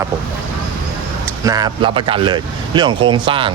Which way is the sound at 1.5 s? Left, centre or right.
Centre.